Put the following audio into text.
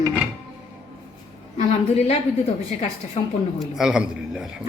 আলহামদুলিল্লাহ, বিদ্যুৎ অফিসের কাজটা সম্পন্ন হইল। আলহামদুলিল্লাহ।